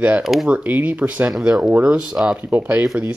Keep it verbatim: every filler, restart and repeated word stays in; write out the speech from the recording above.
That over eighty percent of their orders, uh, people pay for these.